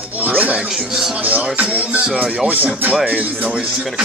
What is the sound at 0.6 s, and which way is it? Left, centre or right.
Speech, centre.